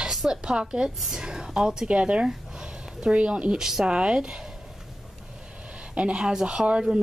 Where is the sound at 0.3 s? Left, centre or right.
Right.